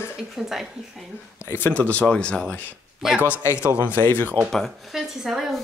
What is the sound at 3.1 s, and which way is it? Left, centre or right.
Speech, centre.